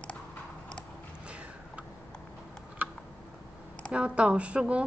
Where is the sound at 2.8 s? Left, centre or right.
Right.